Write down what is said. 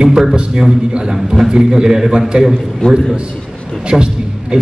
Yung purpose niyo, hindi niyo alam. Parang feeling niyo irrelevant kayo, worthless. Trust me, I